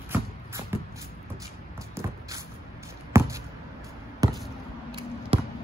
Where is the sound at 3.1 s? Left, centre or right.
Centre.